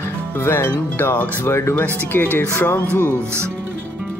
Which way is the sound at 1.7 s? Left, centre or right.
Left.